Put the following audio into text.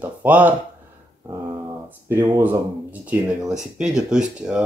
Светофар, с перевозом детей на велосипеде. То есть